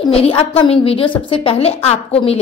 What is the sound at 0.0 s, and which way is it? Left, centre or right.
A woman's voice, left.